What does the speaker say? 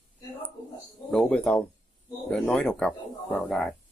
Đổ bê tông để nối đầu cọc vào đài.